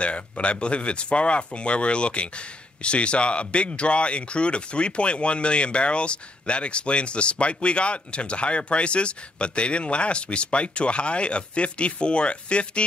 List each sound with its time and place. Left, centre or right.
0.0 s speech: left